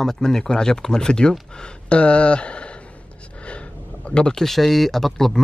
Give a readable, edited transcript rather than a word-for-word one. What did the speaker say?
أتمنى يكون عجبكم الفيديو. قبل كل شيء أبطلب.